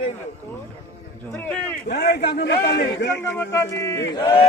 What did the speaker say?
జై గంగమ్మ తల్లి. గంగమ్మ తల్లి.